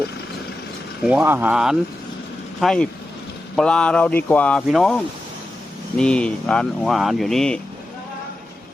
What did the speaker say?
หัวอาหาร ให้ ปลาเราดีกว่าพี่น้อง นี่ร้านหัวอาหารอยู่นี่